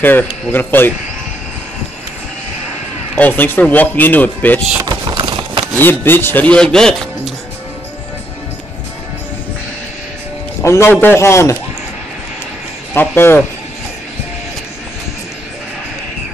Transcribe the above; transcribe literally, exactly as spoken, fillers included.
Care. We're gonna fight. Oh, thanks for walking into it, bitch. Yeah, bitch, how do you like that? Oh no, Gohan! Not fair.